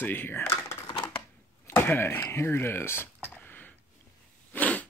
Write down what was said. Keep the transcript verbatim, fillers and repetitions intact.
See here. Okay, here it is.